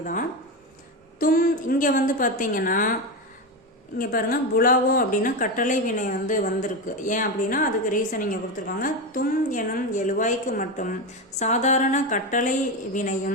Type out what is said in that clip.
தான். தும் இங்கே வந்து பார்த்தீங்கன்னா இங்கே பாருங்கள், புலாவோ அப்படின்னா கட்டளை வினை வந்து வந்திருக்கு. ஏன் அப்படின்னா அதுக்கு ரீசன் இங்கே கொடுத்துருக்காங்க. தும் எனும் எழுவாய்க்கு மட்டும் சாதாரண கட்டளை வினையும்.